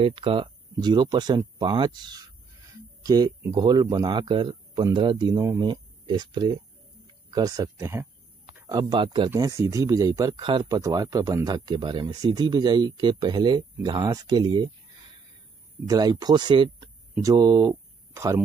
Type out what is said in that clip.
का 0.5 के घोल बनाकर 15 दिनों में स्प्रे कर सकते हैं। अब बात करते हैं सीधी बिजाई पर खरपतवार प्रबंधक के बारे में। सीधी बिजाई के पहले घास के लिए ग्लाइफोसेट जो।